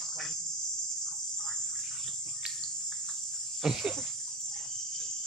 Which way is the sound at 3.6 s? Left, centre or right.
Centre.